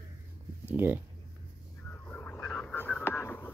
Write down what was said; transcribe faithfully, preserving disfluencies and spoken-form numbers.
ये।